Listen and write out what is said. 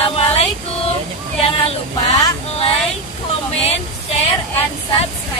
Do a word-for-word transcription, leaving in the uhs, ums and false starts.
Assalamualaikum. Jangan lupa like, comment, share, and subscribe.